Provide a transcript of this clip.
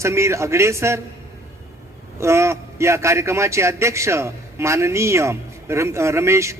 Sameer Agade sir, या कार्यक्रमाचे अध्यक्ष माननीय रमेश.